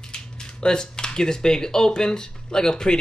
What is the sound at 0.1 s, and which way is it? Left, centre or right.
Speech, centre.